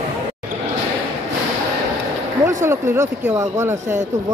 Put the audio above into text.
Μόλις ολοκληρώθηκε ο αγώνας του.